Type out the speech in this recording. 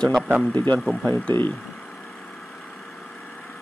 ចឹង15នាទីទៀតគ្រប់20នាទី។